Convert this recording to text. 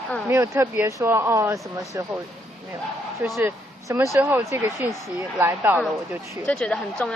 没有特别说哦什么时候没有，就是什么时候这个讯息来到了我就去。就觉得很重要。